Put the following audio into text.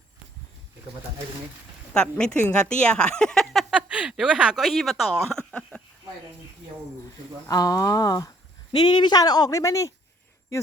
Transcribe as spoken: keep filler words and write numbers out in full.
เดี๋ยวก็มาตัดให้ตรงนี้ ตัดไม่ถึงค่ะเตี้ยค่ะ เดี๋ยวไปหาเก้าอี้มาต่อ ไม่มันมีเกลียวอยู่ใช่ไหม อ๋อ นี่นี่นี่พี่ชาเอาออกได้ไหมนี่ อยู่